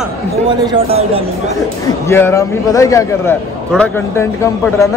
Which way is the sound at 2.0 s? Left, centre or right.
Centre.